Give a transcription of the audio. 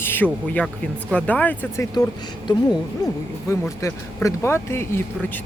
З чого, як він складається, цей торт. Тому, ну, ви можете придбати і прочитати.